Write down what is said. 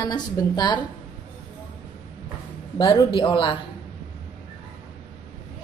Panas sebentar, baru diolah.